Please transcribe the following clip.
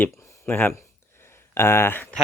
นะครับ ถ้า